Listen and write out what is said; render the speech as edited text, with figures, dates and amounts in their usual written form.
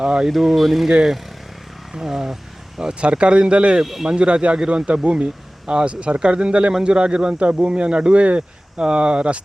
ಇದು ನಿಮಗೆ ಸರ್ಕಾರದಿಂದಲೇ ಮಂಜೂರಾತಿ ಆಗಿರುವಂಥ ಭೂಮಿ. ಆ ಸರ್ಕಾರದಿಂದಲೇ ಮಂಜೂರಾಗಿರುವಂಥ ಭೂಮಿಯ ನಡುವೆ ರಸ್ತೆ.